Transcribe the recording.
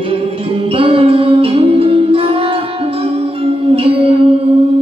Tan nát.